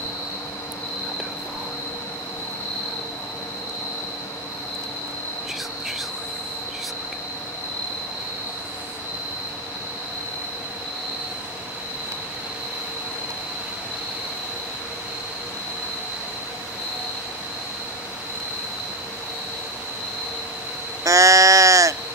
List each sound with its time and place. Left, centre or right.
21.0 s sheep: right